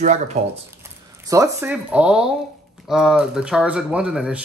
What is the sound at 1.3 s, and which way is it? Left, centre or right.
Speech, centre.